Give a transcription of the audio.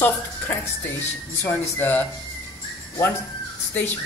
Soft crack stage. This one is the one stage.